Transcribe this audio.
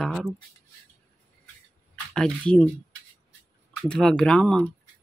Тару 1-2 грамма.